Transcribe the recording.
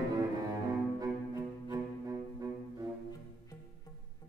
(no speech)